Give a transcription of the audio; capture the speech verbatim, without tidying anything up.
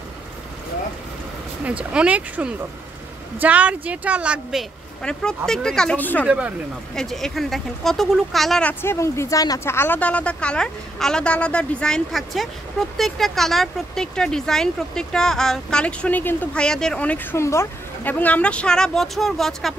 অনেক সুন্দর, যার যেটা লাগবে মানে প্রত্যেকটা কালেকশন। এই যে এখানে দেখেন কতগুলো কালার আছে এবং ডিজাইন আছে, আলাদা আলাদা কালার, আলাদা আলাদা ডিজাইন থাকছে। প্রত্যেকটা কালার, প্রত্যেকটা ডিজাইন, প্রত্যেকটা কালেকশনই কিন্তু ভাইয়াদের অনেক সুন্দর। এবং আমরা সারা বছর গজ কাপড়।